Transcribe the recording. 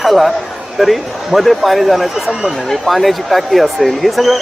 आला तरी मध्ये पाणी जाण्याचा संबंध नाही. म्हणजे पाण्याची टाकी असेल, हे सगळं.